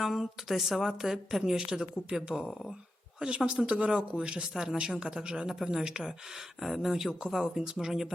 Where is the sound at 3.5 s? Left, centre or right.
Centre.